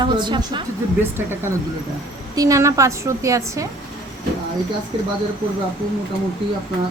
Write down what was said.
হচ্ছে আপনার সবচেয়ে বেস্ট একটা কানের দুল এটা। 3 আনা 5 রতি আছে। এটা আজকের বাজারে পড়বে আপু মোটামুটি আপনার।